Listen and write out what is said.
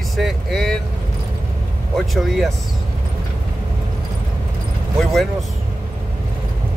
Hice en 8 días. Muy buenos.